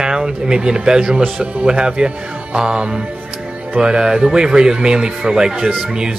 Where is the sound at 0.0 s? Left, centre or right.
Centre.